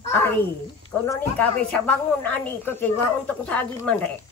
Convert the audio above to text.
Ari, kono ni kawe sa bangun ani ko tiwa untung sagi mandre.